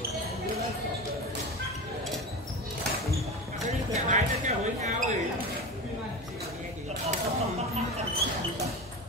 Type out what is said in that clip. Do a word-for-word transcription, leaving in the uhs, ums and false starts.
你来的叫回家喂。